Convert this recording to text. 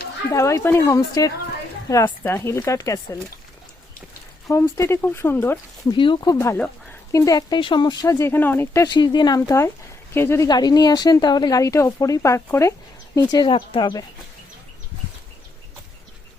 দাওয়াইপানি হোমস্টের রাস্তা, হিলকার্ট ক্যাসেল। হোমস্টেটি খুব সুন্দর, ভিউ খুব ভালো, কিন্তু একটাই সমস্যা যে এখানে অনেকটা সিঁড়ি দিয়ে নামতে হয়। কেউ যদি গাড়ি নিয়ে আসেন তাহলে গাড়িটা ওপরেই পার্ক করে নিচে রাখতে হবে।